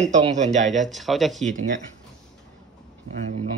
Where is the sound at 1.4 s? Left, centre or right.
Right.